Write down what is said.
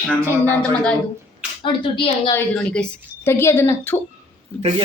ಚಿನ್ನ ಅಂತ ಮಗ ಇದು. ನೋಡಿ, ತುಟಿ ಹೆಂಗಾಗಿದೆ ನೋಡಿ ಗೈಸ್. ತೆಗಿ ಅದನ್ನ, ಥು. ತೆಗಿ.